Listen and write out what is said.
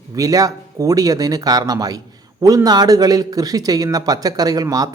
വില കൂടിയതിന് കാരണമായി. ഉൾനാടുകളിൽ കൃഷി ചെയ്യുന്ന പച്ചക്കറികൾ മാത്രം.